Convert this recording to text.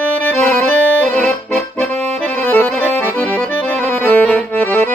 (no speech)